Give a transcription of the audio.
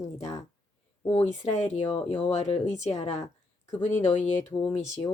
오 이스라엘이여, 여호와를 의지하라. 그분이 너희의 도움이시요.